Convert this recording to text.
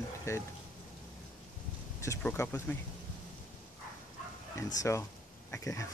Had just broke up with me, and so I can.